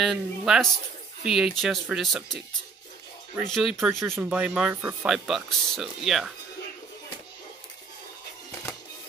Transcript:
And last VHS for this update. Originally purchased from Bi-Mart for $5, so yeah.